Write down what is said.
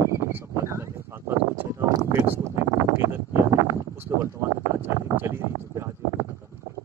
संपादित करने के साथ साथ जो है ना फैक्ट्स को गैदर किया है, उस पर वर्तमान में जाँच चली रही थी, आज।